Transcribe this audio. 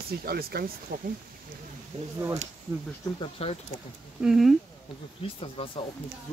Ist nicht alles ganz trocken, dann ist nur ein bestimmter Teil trocken. Und so fließt das Wasser auch nicht so.